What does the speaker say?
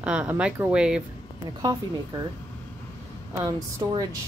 A microwave and a coffee maker. Storage.